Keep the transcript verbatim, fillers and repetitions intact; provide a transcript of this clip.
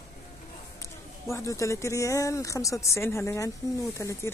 واحد وتلاتين ريال خمسة وتسعين هللة، يعني اتنين وتلاتين.